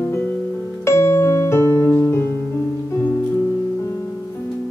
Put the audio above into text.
(no speech)